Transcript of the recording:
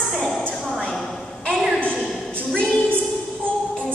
Spent time, energy, dreams, hope, and